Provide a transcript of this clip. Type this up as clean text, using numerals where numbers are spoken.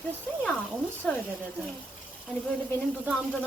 Yapıyorsun ya, onu söyle dedim. Hani böyle benim dudağımdan.